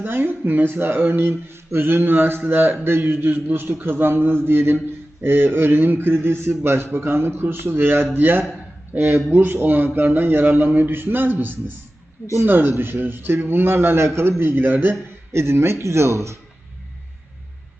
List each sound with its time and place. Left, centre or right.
0.0 s a man's voice: right
15.3 s speech: right